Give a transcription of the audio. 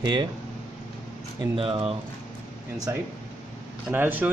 Here in the inside, and I'll show